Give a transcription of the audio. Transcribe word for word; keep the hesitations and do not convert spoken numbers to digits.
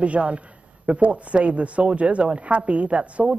Abidjan. Reports say the soldiers are unhappy that soldiers.